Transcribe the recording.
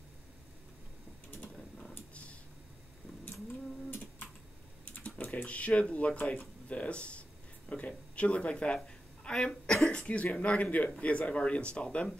Okay, it should look like this. Okay, it should look like that. I am, excuse me, I'm not going to do it because I've already installed them.